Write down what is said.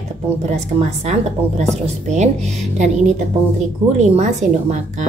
Tepung beras kemasan, tepung beras Rose Brand, dan ini tepung terigu 5 sendok makan.